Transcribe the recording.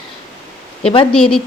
এবার দিয়ে দিচ্ছি।